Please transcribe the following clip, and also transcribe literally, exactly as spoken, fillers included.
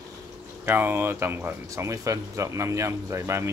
Cao tầm khoảng sáu mươi phân, rộng năm mươi lăm, dày ba mươi.